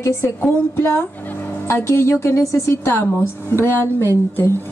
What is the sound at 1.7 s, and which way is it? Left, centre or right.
A woman's voice, left.